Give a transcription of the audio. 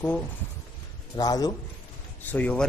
రాదు. సో ఎవరు.